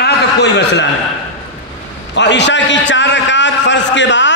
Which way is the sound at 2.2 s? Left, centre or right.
Left.